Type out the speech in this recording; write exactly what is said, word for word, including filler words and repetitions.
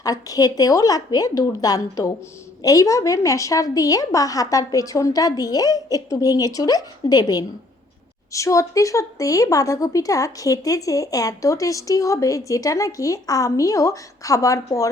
আর খেতেও লাগবে দুর্দান্ত। এইভাবে ম্যাশার দিয়ে বা হাতার পেছনটা দিয়ে একটু ভেঙে চুরে দেবেন। সত্যি সত্যি বাঁধাকপিটা খেতে যে এত টেস্টি হবে, যেটা নাকি আমিও খাবার পর।